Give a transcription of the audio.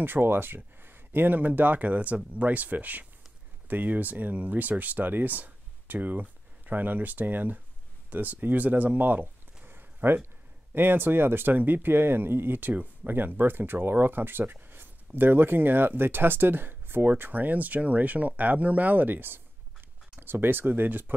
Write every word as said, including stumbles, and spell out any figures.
Control estrogen. In Medaka, that's a rice fish they use in research studies to try and understand this, use it as a model, right? And so, yeah, they're studying B P A and E E two. Again, birth control, oral contraception. They're looking at, they tested for transgenerational abnormalities. So basically they just put